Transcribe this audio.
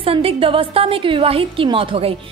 संदिग्ध अवस्था में एक विवाहित की मौत हो गई।